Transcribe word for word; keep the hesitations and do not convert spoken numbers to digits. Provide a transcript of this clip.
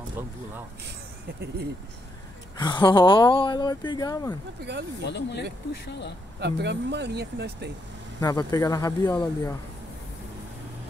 Um bambu lá, ó. Oh, ela vai pegar, mano. Vai pegar a linha. Olha o moleque puxar lá. Vai pegar a mesma linha que nós tem. Não, vai pegar na rabiola ali, ó.